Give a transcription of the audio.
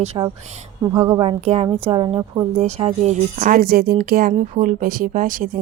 সব ভগবানকে আমি চরণে ফুল দিয়ে সাজিয়ে দিচ্ছি। আর যেদিনকে আমি ফুল বেশি পাই সেদিন।